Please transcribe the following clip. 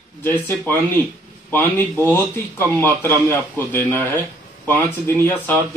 जैसे पानी बहुत ही कम मात्रा में आपको देना है। 5 दिन या 7।